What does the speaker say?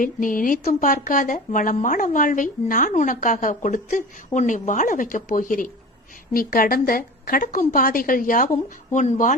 நீ நினைத்தும் பார்க்காத வளமான வாழ்வை நான் உனக்காக கொடுத்து உன்னை வாழ வைக்கப் போகிறேன். நீ கடந்த கடக்கும் பாதைகள் யாவும் உன்.